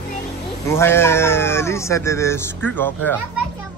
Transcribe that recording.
Nu har jeg lige sat lidt skygge op her.